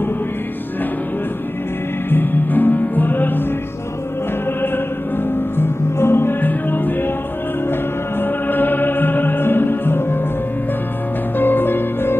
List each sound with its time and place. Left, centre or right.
2.0 s music: left
5.6 s music: left
8.2 s music: left
11.3 s music: left